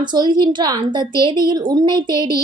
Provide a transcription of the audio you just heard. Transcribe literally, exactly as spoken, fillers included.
சொல்கின்ற அந்த தேதியில் உன்னை தேடி.